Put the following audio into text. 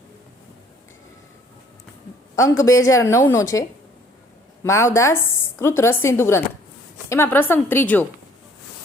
અંક 2009નો છે, માવદાસ કૃત રસસિંધુ ગ્રંથ. એમાં પ્રસંગ ત્રીજો.